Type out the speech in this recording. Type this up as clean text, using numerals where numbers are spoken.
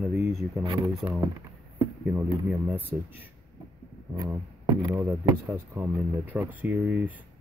Of these, you can always leave me a message. We know that this has come in the truck series.